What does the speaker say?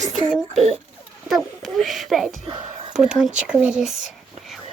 Senin bir da boş ver. Buradan çıkıveririz.